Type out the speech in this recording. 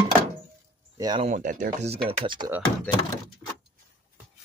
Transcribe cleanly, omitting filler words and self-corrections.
Yeah, I don't want that there because it's going to touch the thing.